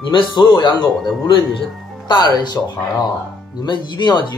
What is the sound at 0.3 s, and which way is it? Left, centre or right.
Speech, left.